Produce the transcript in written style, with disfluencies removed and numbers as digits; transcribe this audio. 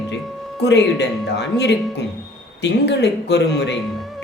குறையுடன் தான் இருக்கும். திங்களுக்கொரு முறை.